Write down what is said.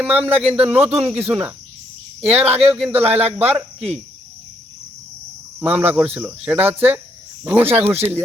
মামলা কিন্তু নতুন কিছু না, এর আগেও কিন্তু লায়লা আকবর কি মামলা করেছিল, সেটা হচ্ছে ঘুষাঘুষি।